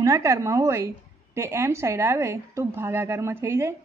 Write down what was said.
ગુણાકારમાં હોય તે એમ સાઈડ આવે તો ભાગાકારમાં થઈ જાય.